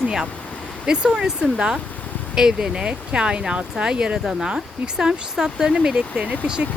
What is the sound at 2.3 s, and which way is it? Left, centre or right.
Speech, centre.